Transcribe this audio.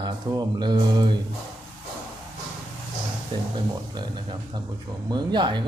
ท่วมเลย เต็มไปหมดเลยนะครับท่านผู้ชมเมืองใหญ่